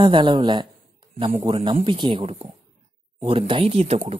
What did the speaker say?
அளவில் நமக்கு ஒரு நம்பிக்கையை கொடுக்கும், ஒரு தைரியத்தை கொடுக்கும்.